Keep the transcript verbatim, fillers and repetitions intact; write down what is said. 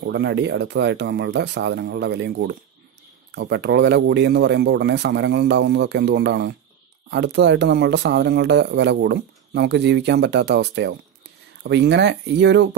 ഉടനടി അടുത്തതായിട്ട് നമ്മളുടെ സാധനങ്ങളുടെ വിലയും കൂടും. അപ്പോൾ പെട്രോൾ വില കൂടിയെന്ന് പറയുമ്പോൾ ഉടനെ സമരങ്ങളുണ്ടാവുന്നതൊക്കെ എന്തുകൊണ്ടാണ്? അടുത്തതായിട്ട് നമ്മളുടെ സാധനങ്ങളുടെ വില കൂടും, നമുക്ക് ജീവിക്കാൻ പറ്റാത്ത അവസ്ഥയാവും. അപ്പോൾ ഇങ്ങനെ ഈ ഒരു